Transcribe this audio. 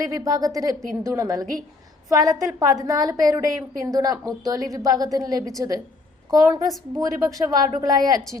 വിഭാഗത്തിന് പിന്തുണ നൽകി. ഫലത്തിൽ 14 പേരുടെയും പിന്തുണ മുത്തോലി വിഭാഗത്തിന് ലഭിച്ചത് കോൺഗ്രസ് ഭൂരിപക്ഷ വാർഡുകളായ.